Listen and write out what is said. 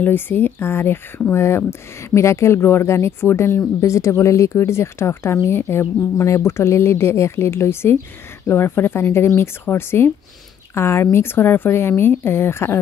লইছি। আর এক Miracle Grow organic food and vegetable liquid যে একটা আমি মানে বোতলে লিড 1 লিড লইছি। লওয়ার পরে পানিটারে মিক্স করছি। আর মিক্স করার পরে আমি।